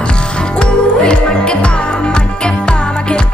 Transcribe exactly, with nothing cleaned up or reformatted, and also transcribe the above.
Ooh, ma che va, ma che va, ma che.